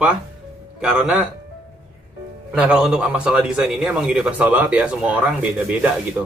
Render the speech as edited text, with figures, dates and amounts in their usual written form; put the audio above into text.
Karena nah kalau untuk masalah desain ini emang universal banget ya, semua orang beda-beda gitu.